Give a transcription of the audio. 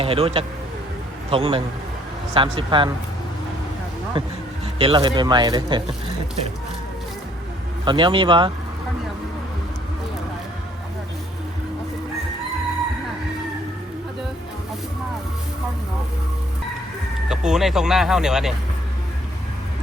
ให้ดูจัก ถุงหนึ่ง30,000 เห็นเราเห็นใหม่ๆเลย ข้าวเหนียวมีบ่ ข้าวเหนียวมี เอา 15 เอา 15ข้าวเหนียว กระปูในทงหน้าเฮ้าเนี่ยวะเนี่ย